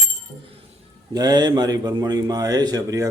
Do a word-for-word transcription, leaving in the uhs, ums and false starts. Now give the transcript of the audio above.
જય મારી બ્રહ્મણી માં, હે શબરિયા.